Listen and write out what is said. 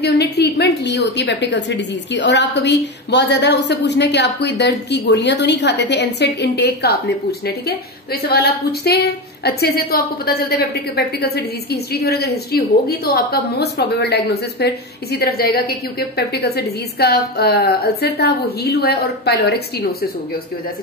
कि उन्होंने ट्रीटमेंट ली होती है peptic ulcer disease की। और आप कभी बहुत ज्यादा उससे पूछना है कि आप कोई दर्द की गोलियां तो नहीं खाते थे, एनसेड इंटेक का आपने पूछना है, ठीक है। तो ये सवाल आप पूछते हैं अच्छे से तो आपको पता चलता है peptic ulcer disease की हिस्ट्री थी, और अगर हिस्ट्री होगी तो आपका most probable diagnosis फिर इसी तरफ जाएगा कि क्योंकि peptic ulcer disease का अल्सर था वो हील हुआ है और पाइलोरिक स्टीनोसिस हो गया उसकी वजह से।